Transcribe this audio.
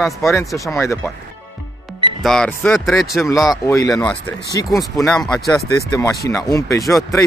Transparent și așa mai departe. Dar să trecem la oile noastre. Și cum spuneam, aceasta este mașina, un Peugeot.